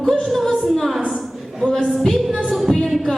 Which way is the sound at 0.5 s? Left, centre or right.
Centre.